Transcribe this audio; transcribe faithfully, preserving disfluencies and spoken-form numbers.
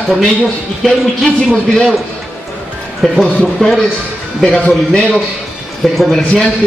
Con ellos y que hay muchísimos videos de constructores, de gasolineros, de comerciantes.